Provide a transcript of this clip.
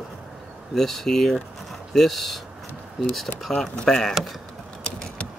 This here, this needs to pop back.